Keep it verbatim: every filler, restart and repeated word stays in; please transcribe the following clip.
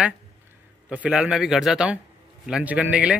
तो फिलहाल मैं अभी घर जाता हूँ लंच करने के लिए।